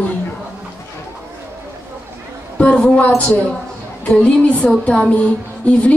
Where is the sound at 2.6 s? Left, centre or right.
Centre.